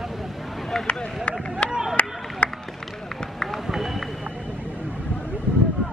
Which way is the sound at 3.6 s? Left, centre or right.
Centre.